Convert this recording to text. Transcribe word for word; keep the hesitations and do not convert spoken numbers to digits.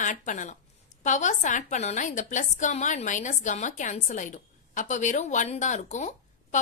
Add பண்ணலாம். Powers add பண்ணோம்னா இந்த plus gamma and minus gamma cancel ஆயிடும். அப்ப வெறும் ஒன் தான் இருக்கும்.